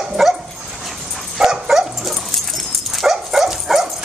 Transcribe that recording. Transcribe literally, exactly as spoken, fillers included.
(no speech)